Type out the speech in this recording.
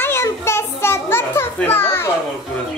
I am the butterfly.